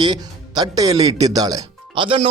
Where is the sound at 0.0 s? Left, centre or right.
Centre.